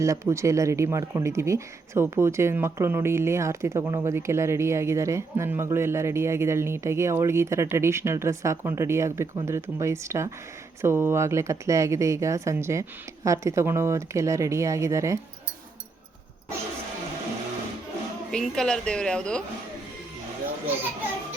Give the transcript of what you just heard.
ಎಲ್ಲ ಪೂಜೆ ಎಲ್ಲ ರೆಡಿ ಮಾಡ್ಕೊಂಡಿದ್ದೀವಿ. ಸೊ ಪೂಜೆ ಮಕ್ಕಳು ನೋಡಿ ಇಲ್ಲಿ ಆರತಿ ತೊಗೊಂಡೋಗೋದಕ್ಕೆಲ್ಲ ರೆಡಿ ಆಗಿದ್ದಾರೆ. ನನ್ನ ಮಗಳು ಎಲ್ಲ ರೆಡಿ ಆಗಿದ್ದಾಳೆ ನೀಟಾಗಿ. ಅವಳಿಗೆ ಈ ಥರ ಟ್ರೆಡಿಷ್ನಲ್ ಡ್ರೆಸ್ ಹಾಕೊಂಡು ರೆಡಿ ಆಗಬೇಕು ಅಂದರೆ ತುಂಬ ಇಷ್ಟ. ಸೊ ಆಗಲೇ ಕತ್ತಲೆ ಆಗಿದೆ ಈಗ ಸಂಜೆ. ಆರತಿ ತೊಗೊಂಡೋಗೋದಕ್ಕೆಲ್ಲ ರೆಡಿ ಆಗಿದ್ದಾರೆ. ಪಿಂಕ್ ಕಲರ್ ದೇವ್ರು ಯಾವುದು?